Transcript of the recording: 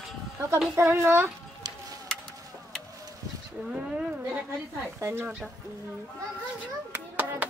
हो का मित्रांनो, काय नाव टाकली.